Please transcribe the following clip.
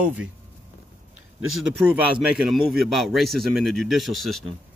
Movie. This is to prove I was making a movie about racism in the judicial system.